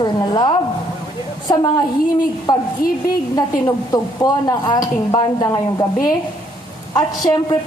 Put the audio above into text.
Na Love, sa mga himig pag-ibig na tinugtog po ng ating banda ngayong gabi, at syempre.